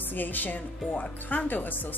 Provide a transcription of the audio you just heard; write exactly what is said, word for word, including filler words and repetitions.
Association or a condo association.